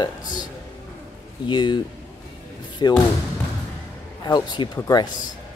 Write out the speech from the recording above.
That you feel helps you progress?